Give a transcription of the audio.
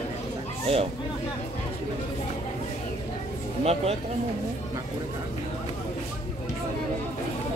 Ayo. Makura ta muamua.